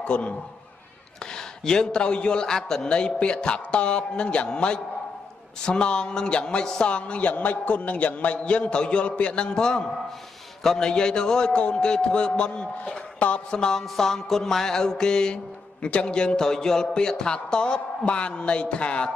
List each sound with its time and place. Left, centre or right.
0.0 s a man's voice: left
1.2 s music: centre
5.7 s a man's voice: centre
9.1 s music: left